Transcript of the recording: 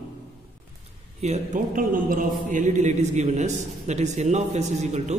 Here total number of LED light is given as, that is N of S is equal to